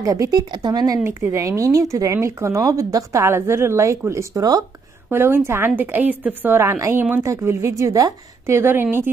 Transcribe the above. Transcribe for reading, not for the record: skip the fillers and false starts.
عجبتك أتمنى انك تدعميني وتدعمي القناة بالضغط على زر ال like والاشتراك. ولو انت عندك اي استفسار عن اي منتج في الفيديو ده تقدري ان انت.